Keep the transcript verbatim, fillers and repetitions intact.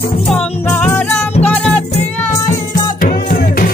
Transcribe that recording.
ଗଙ୍ଗାରାମ ଘରେ।